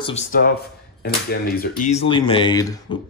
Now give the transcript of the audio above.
Of stuff. And again, these are easily made.